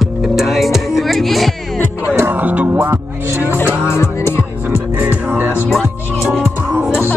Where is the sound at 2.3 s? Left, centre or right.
Right.